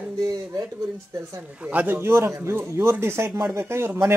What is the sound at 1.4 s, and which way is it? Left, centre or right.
Speech, right.